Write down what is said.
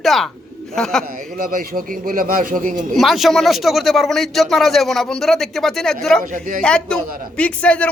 না, না, এগুলা ভাই শৌখিন বলে বা শৌখিন। মান সম্মান নষ্ট করতে পারবো না, ইজ্জত মারা যাবো না। বন্ধুরা দেখতে পাচ্ছেন এক জোড়া পয়সা দিয়ে ইজ্জত একদম পাওয়া যায় না। বিগ সাইজের।